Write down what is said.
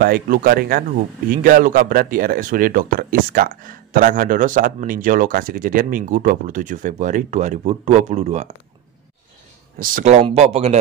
Baik luka ringan hingga luka berat di RSUD Dr. Iska. Terang Handono saat meninjau lokasi kejadian Minggu 27 Februari 2022. Sekelompok pengendara